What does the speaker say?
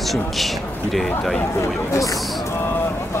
新規慰霊大法要です。